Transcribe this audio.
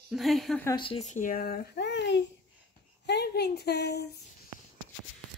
My horse is here. Hi. Hi, princess.